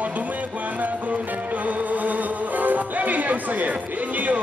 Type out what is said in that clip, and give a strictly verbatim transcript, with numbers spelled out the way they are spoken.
Ọdụm egwu anago n'udo. Let me hear you sing it. Enyi.